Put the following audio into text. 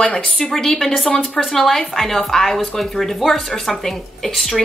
Going like super deep into someone's personal life. I know if I was going through a divorce or something extreme